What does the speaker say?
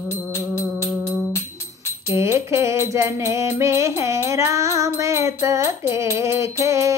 केखे जने में है राम त केखे।